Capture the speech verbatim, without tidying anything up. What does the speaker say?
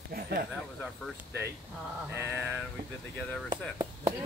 And that was our first date, and we've been together ever since.